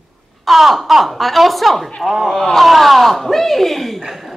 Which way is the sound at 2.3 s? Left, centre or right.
Centre.